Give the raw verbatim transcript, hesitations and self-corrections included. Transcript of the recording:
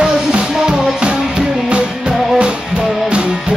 Was a small town kid with no